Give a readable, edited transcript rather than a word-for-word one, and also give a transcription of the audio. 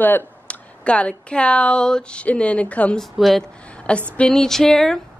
But got a couch, and then it comes with a spinny chair.